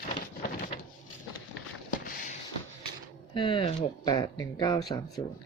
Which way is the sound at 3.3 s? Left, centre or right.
Centre.